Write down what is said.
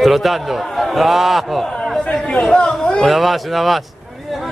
Trotando. ¡Vamos! Una más, una más.